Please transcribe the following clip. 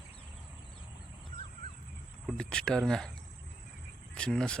பிடிச்சிட்டாருங்க. சின்ன.